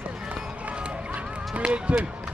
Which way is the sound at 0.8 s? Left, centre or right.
Right.